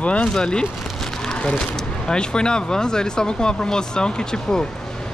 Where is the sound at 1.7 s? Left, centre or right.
Left.